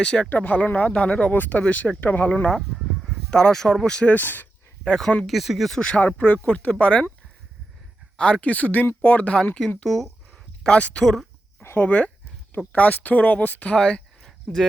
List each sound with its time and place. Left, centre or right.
0.0 s speech: centre
2.2 s speech: centre
4.0 s speech: left
4.9 s speech: centre
6.0 s speech: left
8.1 s speech: centre
9.6 s speech: centre
10.6 s speech: centre
11.0 s speech: centre
11.8 s speech: left
13.7 s a sound: centre
14.5 s speech: centre